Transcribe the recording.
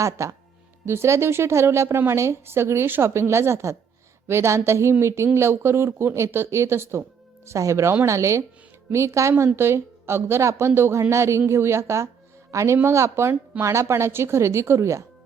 आता दुसऱ्या दिवशी ठरवल्याप्रमाणे सगळी शॉपिंगला जातात. वेदांतही मीटिंग लवकर उरकून येत असतो. साहेबराव म्हणाले, मी काय म्हणतोय, अगोदर आपण दोघांना रिंग घेऊया का आणि मग आपण मानापानाची खरेदी करूया.